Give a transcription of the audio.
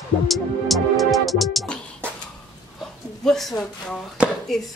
What's up, y'all? It's